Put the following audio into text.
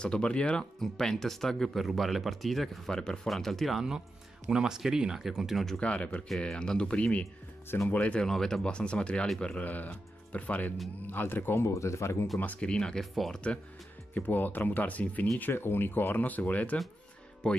Stato barriera, un Pentestag per rubare le partite che fa fare perforante al tiranno, una mascherina che continuo a giocare perché andando primi, se non volete o non avete abbastanza materiali per fare altre combo, potete fare comunque mascherina che è forte, che può tramutarsi in fenice o unicorno se volete. Poi